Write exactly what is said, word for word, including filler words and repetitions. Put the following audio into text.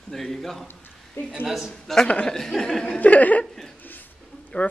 There you go. And that's, that's what.